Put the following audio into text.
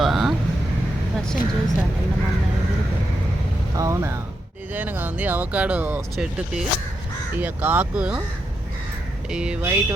వర్షం చూసా నిన్న మొన్న ఎగిరిపోయింది. అవునా? డిజైన్గా ఉంది అవకాడో చెట్టుకి. ఈ యొక్క ఆకు ఈ వైట్.